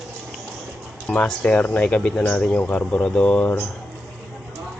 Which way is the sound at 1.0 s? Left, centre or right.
Left.